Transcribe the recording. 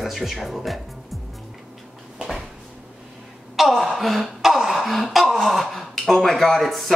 Let's just try a little bit. Oh my God, it's